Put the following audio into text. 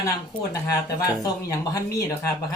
น้ำคูนนะคะ แต่ว่าส่งอหย่างบ่ทันมีดอกค่ะบ่